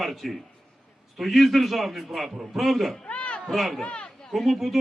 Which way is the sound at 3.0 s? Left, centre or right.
Left.